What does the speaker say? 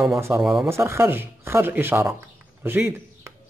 المسار وهذا المسار خرج إشارة. جيد.